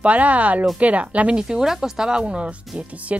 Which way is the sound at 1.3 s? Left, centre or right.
Centre.